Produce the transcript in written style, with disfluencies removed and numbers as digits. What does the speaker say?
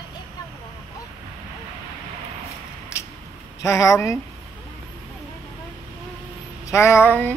Sai hŏng? Sai hŏng?